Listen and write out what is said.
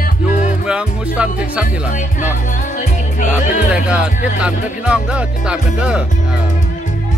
ຢູ່ເມືອງຮູສຕັນ ເທັກຊັສນີ້ລະເນາະ. ເປັນຈັ່ງໃດກໍຕິດຕາມກັນເດີພີ່ນ້ອງເດີ ຕິດຕາມກັນເດີ.